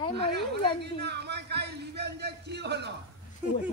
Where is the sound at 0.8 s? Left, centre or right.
Right.